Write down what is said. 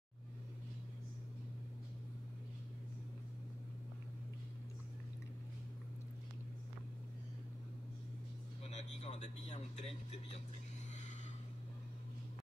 Bueno, aquí cuando te pilla un tren, te pilla un tren.